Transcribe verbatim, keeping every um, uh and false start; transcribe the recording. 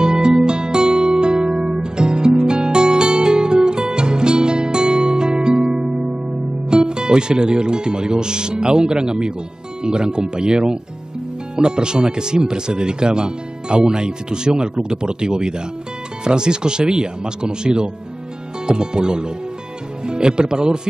Hoy se le dio el último adiós a un gran amigo, un gran compañero, una persona que siempre se dedicaba a una institución, al Club Deportivo Vida, Francisco Sevilla, más conocido como Pololo. El preparador físico.